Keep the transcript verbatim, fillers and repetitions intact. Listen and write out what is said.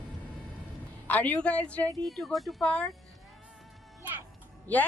Are you guys ready to go to park? Yes.